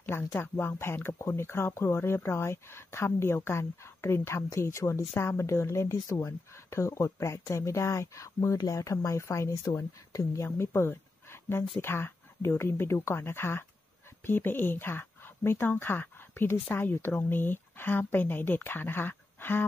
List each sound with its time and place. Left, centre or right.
0.1 s speech: left
8.9 s speech: left
10.4 s speech: left